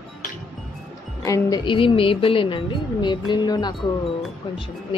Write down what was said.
And ఇది మేబెలిన్ అండి. మేబెలిన్లో నాకు కొంచెం.